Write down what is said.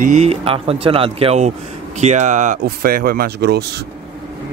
De ar-condicionado, que é o ferro é mais grosso.